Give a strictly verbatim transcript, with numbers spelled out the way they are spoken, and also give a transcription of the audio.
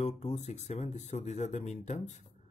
two six seven. This, so these are the min terms.